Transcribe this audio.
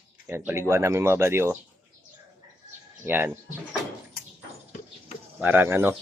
Yan, paliguan namin mga buddy oh. Yan. Parang ano,